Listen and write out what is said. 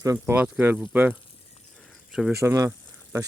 Sprzęt pałatkę LWP przewieszona. Tak.